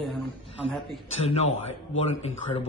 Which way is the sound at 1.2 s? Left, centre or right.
Centre.